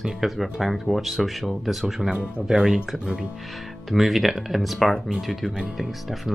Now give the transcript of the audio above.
Because we're planning to watch The Social Network, a very good movie. The movie that inspired me to do many things, definitely.